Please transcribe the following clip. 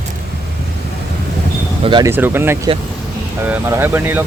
તો ગાડી શરૂ કરી નાખીએ. હવે મારો ભાઈબંધ લોકો.